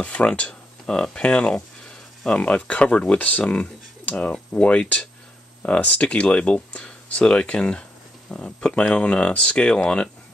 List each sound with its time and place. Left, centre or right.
0.0 s speech: left